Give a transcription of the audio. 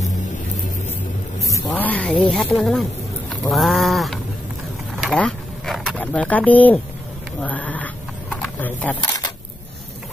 Wah, lihat teman-teman. Wah, ada double kabin. Wah, mantap.